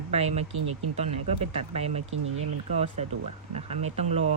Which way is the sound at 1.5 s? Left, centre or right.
Centre.